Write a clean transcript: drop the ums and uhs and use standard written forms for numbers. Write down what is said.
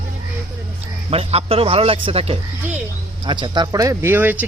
বিয়ে করে নিয়েছিলাম। মানে আপনারও ভালো লাগছে তাকে? জি। আচ্ছা, তারপরে বিয়ে হয়েছে।